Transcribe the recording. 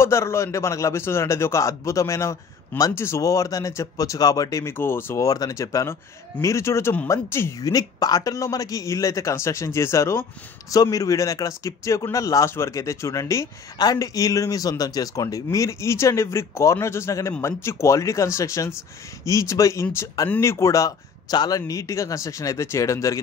ధరలో అంటే మనకు లభిస్తుంది. అంటే అది ఒక అద్భుతమైన మంచి శుభవార్త అనే చెప్పొచ్చు కాబట్టి మీకు శుభవార్త అని చెప్పాను. మీరు చూడొచ్చు, మంచి యూనిక్ ప్యాటర్న్లో మనకి ఇల్లు అయితే కన్స్ట్రక్షన్ చేశారు. సో మీరు వీడియోని ఎక్కడ స్కిప్ చేయకుండా లాస్ట్ వరకు అయితే చూడండి అండ్ ఈ ఇల్లుని మీ సొంతం చేసుకోండి. మీరు each and every corner చూసినా కానీ మంచి quality constructions, each by inch అన్నీ కూడా చాలా నీట్గా కన్స్ట్రక్షన్ అయితే చేయడం జరిగింది.